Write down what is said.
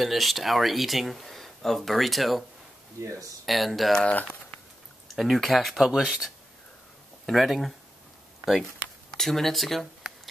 Finished our eating of burrito. Yes. And a new cache published in Redding, like 2 minutes ago.